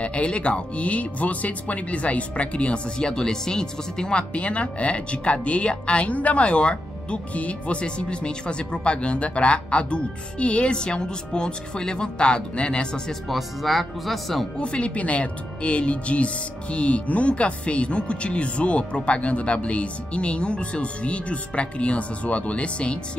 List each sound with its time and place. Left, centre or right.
0.0 s speech: left
13.3 s speech: centre
14.6 s speech: left